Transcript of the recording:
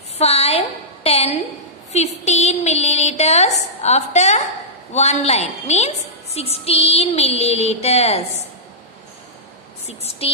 5, 10, 15 milliliters after one line means 16 milliliters. 16.